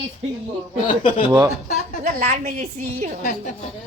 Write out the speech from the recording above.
บ่ เฮือนหลานแม่ยายสี